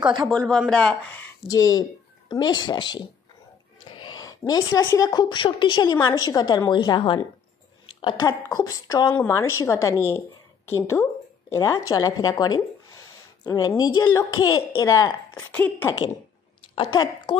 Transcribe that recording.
কথা বলবো আমরা যে মেষ রাশি। মেষ রাশিরা খুব শক্তিশালী মানসিকতার মহিলা হন, অর্থাৎ খুব স্ট্রং মানসিকতা নিয়ে কিন্তু এরা চলাফেরা করেন। নিজের লক্ষ্যে এরা স্থির থাকেন, অর্থাৎ।